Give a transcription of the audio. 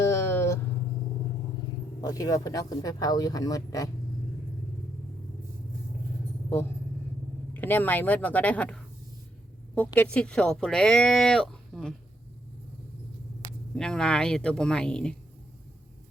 อ ข้อยคิดว่าเพิ่นเอาขึ้นไปเผาอยู่หั่นหมดได้ โอ้ คันแนวไหม้หมดมันก็ได้ฮอด 60-70 สอบพู้นแล้ว ยังหลายอยู่ตัวบ่ไหม้นี่